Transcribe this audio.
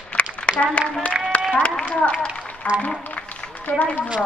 3番ファースト阿部、背番号。